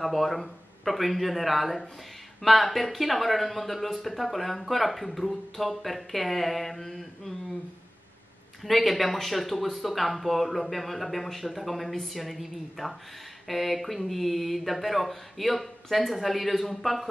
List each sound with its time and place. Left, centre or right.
0.0 s speech: centre
8.6 s speech: centre